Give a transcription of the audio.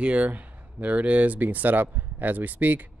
Here, there it is being set up as we speak.